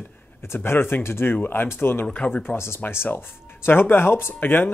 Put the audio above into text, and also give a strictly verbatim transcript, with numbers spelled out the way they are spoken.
It's a better thing to do. I'm still in the recovery process myself. So I hope that helps. Again,